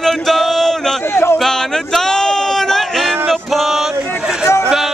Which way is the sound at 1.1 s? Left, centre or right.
Left.